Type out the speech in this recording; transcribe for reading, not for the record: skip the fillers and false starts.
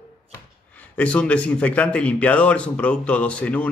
Es un desinfectante limpiador, es un producto 2 en 1.